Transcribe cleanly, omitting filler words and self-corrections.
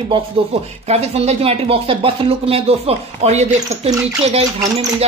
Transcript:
Box दोस्तों, काफी सुंदर ज्योमेट्री बॉक्स है, बस लुक में दोस्तों। और ये देख सकते हो नीचे गाइस हमें मिल